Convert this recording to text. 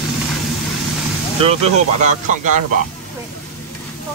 这是最后把它炕干是吧？对。